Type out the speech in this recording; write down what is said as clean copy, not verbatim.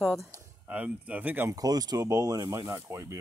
Called? I think I'm close to a bowline. It might not quite be.